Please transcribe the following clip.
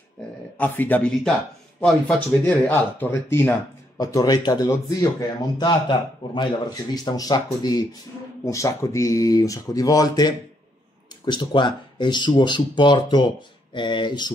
affidabilità. Qua vi faccio vedere la torrettina, la torretta dello zio che è montata, ormai l'avrete vista un sacco di volte. Questo qua è il suo supporto.